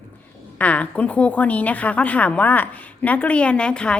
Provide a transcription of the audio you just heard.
คุณครูคนนี้นะคะเขาถามว่านักเรียนนะคะ